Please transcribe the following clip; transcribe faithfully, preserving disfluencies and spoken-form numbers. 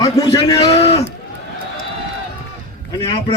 પાકું છે ને આ? અને આપણે.